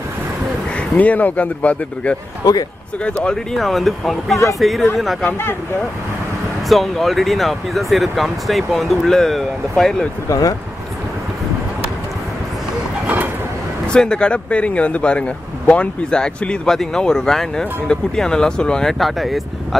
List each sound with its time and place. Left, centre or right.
0.9 s speech: left
2.4 s a man's voice: left
3.0 s speech: centre
3.5 s speech: centre
6.7 s speech: centre
13.0 s train: right
13.9 s speech: centre
18.9 s speech: centre